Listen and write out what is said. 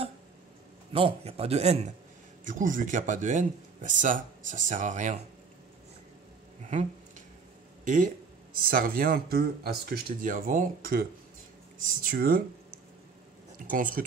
Non, il n'y a pas de N. Du coup, vu qu'il n'y a pas de N, ben ça sert à rien. Et ça revient un peu à ce que je t'ai dit avant, que si tu veux, quand on se retrouve